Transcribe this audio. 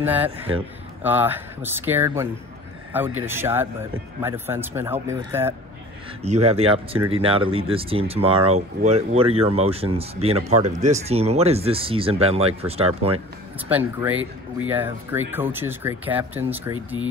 That. Yep. I was scared when I would get a shot, but my defenseman helped me with that. You have the opportunity now to lead this team tomorrow. What are your emotions being a part of this team, and what has this season been like for Starpointe? It's been great. We have great coaches, great captains, great D.